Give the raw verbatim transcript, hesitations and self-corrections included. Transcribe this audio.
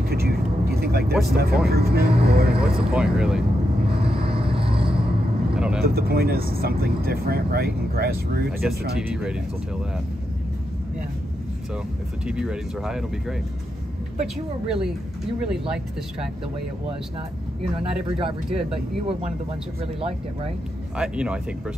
Could you, do you think like there's enough What's the point? improvement, or What's the point, really? I don't know. The, the point is something different, right? And grassroots. I guess the T V ratings will tell that. Yeah. So if the T V ratings are high, it'll be great. But you were really, you really liked this track the way it was. Not, you know, not every driver did, but you were one of the ones that really liked it, right? I, you know, I think Bristol.